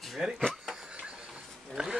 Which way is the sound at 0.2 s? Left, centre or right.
Centre.